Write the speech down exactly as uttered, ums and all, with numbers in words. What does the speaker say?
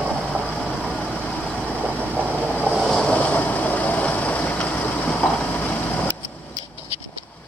(no speech)